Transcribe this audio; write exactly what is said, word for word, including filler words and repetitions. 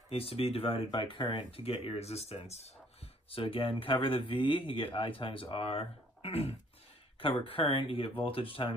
needs to be divided by current to get your resistance. So again, cover the V, you get I times R. Cover current, you get voltage times